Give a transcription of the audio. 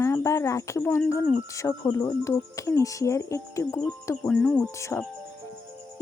বা রাখি বন্ধন উৎসব হলো দক্ষিণ এশিয়ার একটি গুরুত্বপূর্ণ উৎসব।